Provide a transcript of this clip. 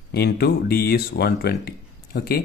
into D is 120. Okay.